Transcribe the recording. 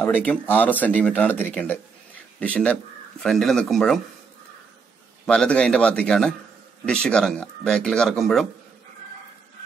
അവിടേക്കും 6 സെൻറ്റിമീറ്ററാണ് തിരിക്കേണ്ടത്. ഡിഷിന്റെ ഫ്രണ്ടിൽ നിൽക്കുമ്പോഴും വലത് കൈന്റെ ഭാഗത്തേക്കാണ് ഡിഷ് കറങ്ങുക. ബാക്കിൽ കറക്കുമ്പോഴും.